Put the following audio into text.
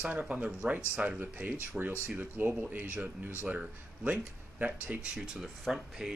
Sign up on the right side of the page where you'll see the Global Asia newsletter link. That takes you to the front page.